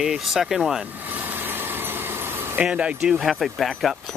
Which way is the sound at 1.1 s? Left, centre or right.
Right.